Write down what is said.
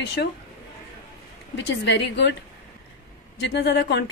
Ratio, which is very good. जितना ज़्यादा।